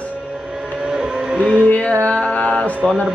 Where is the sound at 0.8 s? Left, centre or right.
Right.